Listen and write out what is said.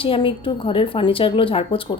আমি একটু ঘরের ফার্নিচারগুলো ঝাড়পোছ করতে।